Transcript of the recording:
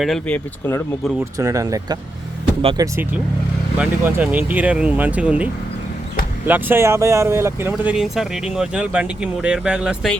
వెడల్పు వేయించుకున్నాడు, ముగ్గురు కూర్చున్నాడు అని లెక్క. బకెట్ సీట్లు. బండి కొంచెం ఇంటీరియర్ మంచిగా ఉంది. 1,56,000 కిలోమీటర్ తిరిగింది sir, reading original. బండికి 3 ఎయిర్ బ్యాగులు వస్తాయి.